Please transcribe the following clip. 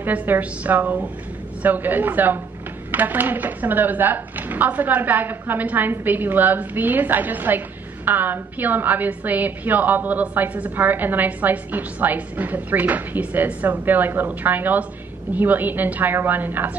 This, they're so, so good. So definitely had to pick some of those up. Also got a bag of clementines. The baby loves these. I just like peel them, obviously, peel all the little slices apart, and then I slice each slice into 3 pieces. So they're like little triangles, and he will eat an entire one and ask